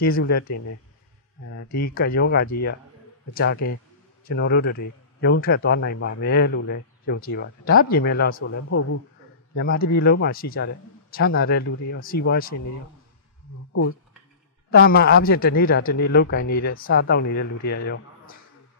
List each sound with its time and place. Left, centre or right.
0.0 s speech: left
0.5 s speech: left
1.8 s speech: left
3.5 s speech: left
4.2 s a man's voice: left
9.6 s speech: left
14.7 s a man's voice: left